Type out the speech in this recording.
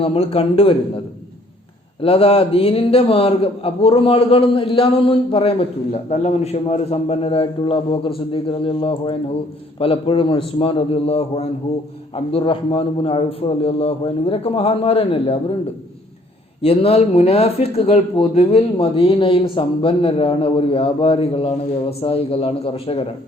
നമ്മൾ കണ്ടുവരുന്നത്. അല്ലാതെ ആ ദീനിന്റെ മാർഗം അപൂർവം ആളുകളൊന്നും ഇല്ലാന്നൊന്നും പറയാൻ പറ്റില്ല. നല്ല മനുഷ്യന്മാർ, സമ്പന്നരായിട്ടുള്ള അബൂബക്കർ സിദ്ദീഖ് റളിയല്ലാഹു അൻഹു, പലപ്പോഴും ഉസ്മാൻ റളിയല്ലാഹു അൻഹു, അബ്ദുറഹ്മാൻ ഇബ്നു ഔഫ് റളിയല്ലാഹു അൻഹു, ഇവരൊക്കെ മഹാന്മാർ തന്നെയല്ലേ, അവരുണ്ട്. എന്നാൽ മുനാഫിക്കുകൾ പൊതുവിൽ മദീനയിൽ സമ്പന്നരാണ്, അവർ വ്യാപാരികളാണ്, വ്യവസായികളാണ്, കർഷകരാണ്.